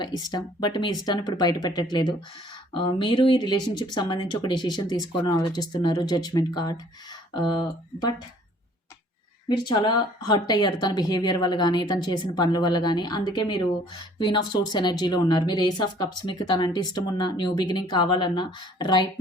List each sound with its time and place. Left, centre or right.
0.2 s speech: centre
9.5 s speech: centre